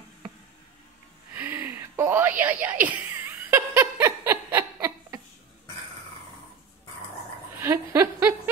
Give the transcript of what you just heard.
Oi, oi, oi.